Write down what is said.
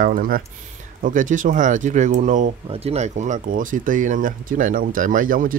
Anh em ha. Ok, chiếc số 2 là chiếc Reguno, chiếc này cũng là của City anh em nha. Chiếc này nó cũng chạy máy giống với chiếc.